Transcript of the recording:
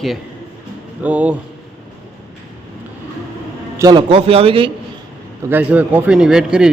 તો ચલો, કોફી આવી ગઈ. તો ગાઈસ, હવે કોફીની વેટ કરી.